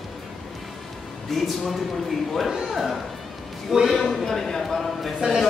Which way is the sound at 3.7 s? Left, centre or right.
Centre.